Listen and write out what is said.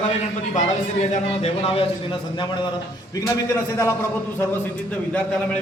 11वे गणपती 12वे श्री गजानन देवनावे असे तिनं संध्या म्हणणार. विघ्नभीती नसे त्याला प्रभू तू सर्व सिद्धित विद्यार्थ्याला मिळे.